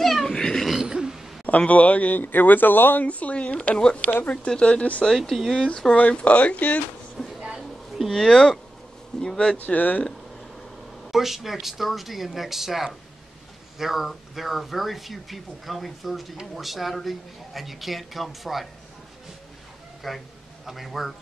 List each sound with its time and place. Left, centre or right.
0.0 s a sound: centre
0.7 s throat clearing: centre
1.7 s speech: left
3.1 s speech: left
5.0 s speech: centre
5.3 s speech: centre
5.6 s speech: centre
6.1 s speech: left
7.3 s a sound: centre
8.1 s speech: centre
9.6 s speech: left
11.1 s speech: centre
20.0 s speech: centre